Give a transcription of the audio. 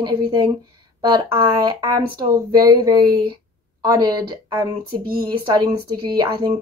And everything, but I am still very, very honored to be studying this degree. I think